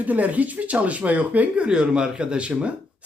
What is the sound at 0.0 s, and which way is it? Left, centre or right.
A man's voice, right.